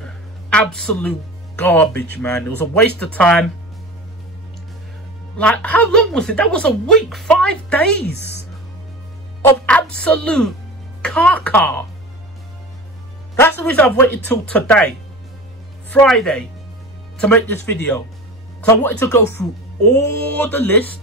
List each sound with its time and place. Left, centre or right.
0.0 s a sound: centre
1.6 s a woman's voice: centre
5.4 s a woman's voice: centre
8.1 s a woman's voice: left
9.7 s a woman's voice: centre
13.4 s a woman's voice: centre
15.9 s a woman's voice: centre